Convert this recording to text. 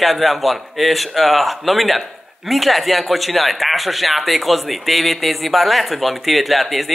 Kedvem van, és na minden. Mit lehet ilyenkor csinálni? Társasjátékozni, tévét nézni, bár lehet, hogy valami tévét lehet nézni.